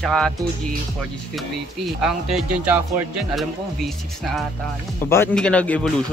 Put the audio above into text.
Tsaka 2G, 4G 63T. Ang 3rd gen tsaka 4th gen, alam ko V6 na ata yan. Bakit hindi ka nag-evolution?